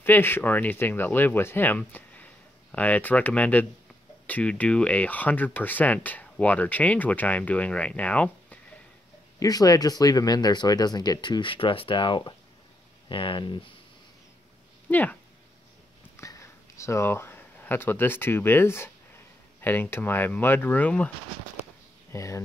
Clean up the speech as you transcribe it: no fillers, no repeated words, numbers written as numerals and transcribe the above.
fish or anything that live with him, it's recommended to do 100% water change, which I am doing right now. Usually I just leave him in there so he doesn't get too stressed out. And yeah. So that's what this tube is. Heading to my mud room. And